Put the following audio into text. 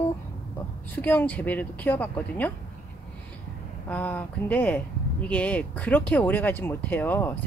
수경 재배로도 키워봤거든요. 근데 이게 그렇게 오래 가지 못해요.